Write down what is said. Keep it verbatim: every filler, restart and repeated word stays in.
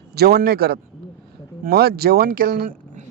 जेवण नाही करत. मग जेवण केलं.